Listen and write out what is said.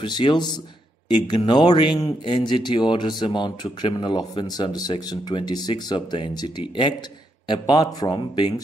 Officials ignoring NGT orders amount to criminal offence under Section 26 of the NGT Act, apart from being